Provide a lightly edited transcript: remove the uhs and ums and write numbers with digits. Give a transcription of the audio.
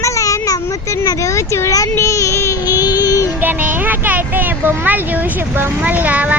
బొమ్మలు నమ్ముతున్నారు చూడండి. ఇంకా నేహకైతే బొమ్మలు చూసి బొమ్మలు కావాలి.